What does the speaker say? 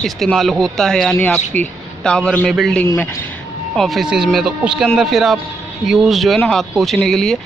इस्तेमाल होता है, यानी आपकी टावर में, बिल्डिंग में, ऑफिसेज में, तो उसके अंदर फिर आप यूज़ जो है ना हाथ पोंछने के लिए।